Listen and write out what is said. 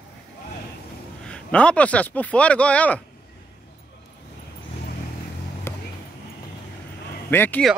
Não, processo, por fora, igual ela. Vem aqui, ó.